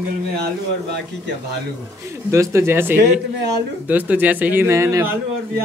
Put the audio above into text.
जंगल में आलू और बाकी क्या भालू। दोस्तों जैसे ही खेत में आलू, दोस्तों जैसे ही मैंने आलू और।